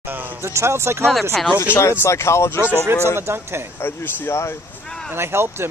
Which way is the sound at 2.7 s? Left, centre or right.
Right.